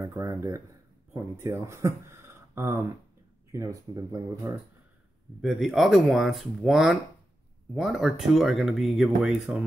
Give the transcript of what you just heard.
Grandit ponytail. You know, I've been playing with her. But the other ones, one or two are going to be giveaways on